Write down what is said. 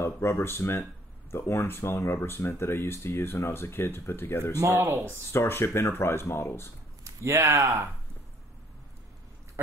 Rubber cement, the orange smelling rubber cement that I used to use when I was a kid to put together models. Starship Enterprise models. Yeah.